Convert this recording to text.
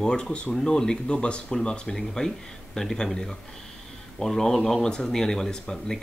Words को सुन लो, लिख दो, बस फुल मार्क्स मिलेंगे भाई, 95 मिलेगा। और long long answers नहीं आने वाले इस पर।